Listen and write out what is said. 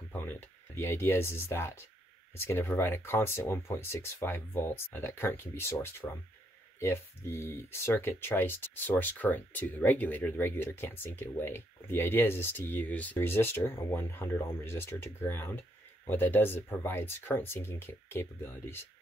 component. The idea is that it's going to provide a constant 1.65 volts that current can be sourced from. If the circuit tries to source current to the regulator, the regulator can't sink it away. The idea is to use a resistor, a 100 ohm resistor, to ground. What that does is it provides current sinking capabilities.